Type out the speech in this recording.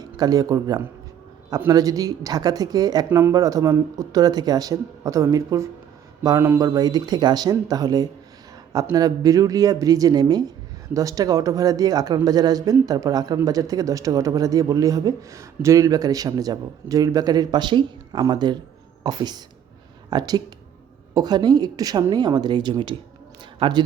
কালিয়াকৈর গ্রাম। আপনারা যদি ঢাকা থেকে ১ নম্বর অথবা উত্তরা থেকে আসেন অথবা মিরপুর ১২ নম্বর বা এই দিক থেকে আসেন, তাহলে আপনারা বিরুলিয়া ব্রিজে নেমে ১০ টাকা অটো ভাড়া দিয়ে আকরান বাজার আসবেন। তারপর আকরান বাজার থেকে ১০ টাকা অটো ভাড়া দিয়ে বললেই হবে জলিল বেকারির সামনে যাব। জলিল বেকারির পাশেই আমাদের অফিস, আর ঠিক ওখানেই একটু সামনেই আমাদের এই জমিটি। আর যদি